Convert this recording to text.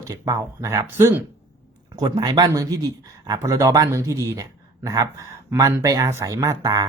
7 เป้านะครับ ซึ่ง กฎหมายบ้านเมืองที่ดีพรดบ้านเมืองที่ดีเนี่ยนะครับ มันไปอาศัยมาตรา